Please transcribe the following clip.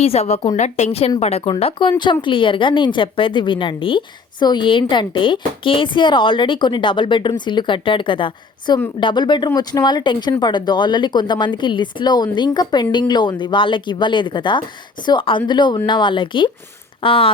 అవ్వకుండా, టెన్షన్ పడకుండా కొంచెం క్లియర్గా నేను చెప్పేది వినండి. సో ఏంటంటే కేసీఆర్ ఆల్రెడీ కొన్ని డబుల్ బెడ్రూమ్స్ ఇల్లు కట్టాడు కదా. So double bedroom వచ్చిన వాళ్ళు టెన్షన్ పడొద్దు. ఆల్రెడీ కొంతమందికి లిస్ట్లో ఉంది, ఇంకా పెండింగ్లో ఉంది, వాళ్ళకి ఇవ్వలేదు కదా. సో అందులో ఉన్న వాళ్ళకి.